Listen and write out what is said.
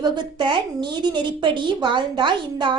வகுத்த நீதி நெறிப்படி வாழ்ந்தா இந்த